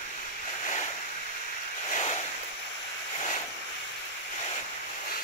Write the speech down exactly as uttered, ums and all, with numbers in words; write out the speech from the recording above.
(no speech)